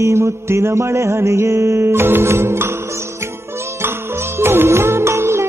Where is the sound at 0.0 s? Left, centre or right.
Right.